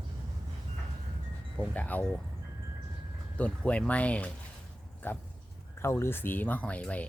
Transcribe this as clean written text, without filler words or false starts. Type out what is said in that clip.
ผมก็เอา ต้นกล้วยไม้ กับ เคราฤาษีมาห้อยไว้